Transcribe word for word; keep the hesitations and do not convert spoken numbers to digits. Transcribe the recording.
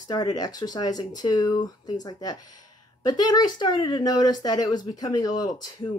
Started exercising too, things like that. But then I started to notice that it was becoming a little too